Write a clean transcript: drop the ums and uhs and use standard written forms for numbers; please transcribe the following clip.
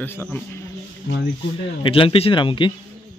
ఎట్లా అనిపించింది రాముకి?